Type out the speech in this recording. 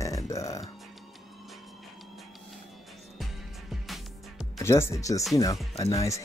And adjust it, just, you know, a nice